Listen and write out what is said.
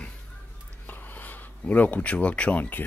Vira ku çivak çan ki.